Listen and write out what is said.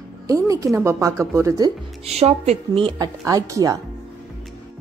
இன்னைக்கு நம்ம பார்க்க போகிறது shop with me at IKEA.